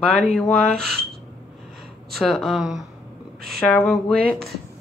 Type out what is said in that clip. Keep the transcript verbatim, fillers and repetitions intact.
Body wash to um shower with.